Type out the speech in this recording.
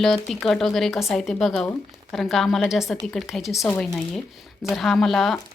तिखट वगैरे कसं आहे ते बघावं, कारण का आम्हाला जास्त तिखट खायची सवय नाही आहे. जर हा मला.